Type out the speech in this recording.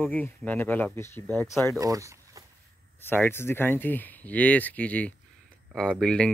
होगी। मैंने पहले आपकी इसकी बैक साइड और साइड्स दिखाई थी। ये इसकी जी बिल्डिंग।